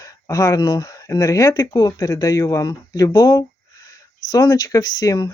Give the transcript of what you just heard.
Гарну енергетику, передаю вам любов, сонечка всім.